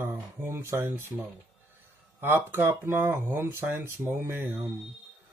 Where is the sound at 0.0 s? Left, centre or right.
Right.